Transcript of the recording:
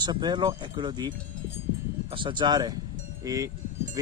Saperlo è quello di assaggiare e